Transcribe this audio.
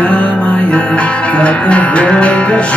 Моя, каб нагой.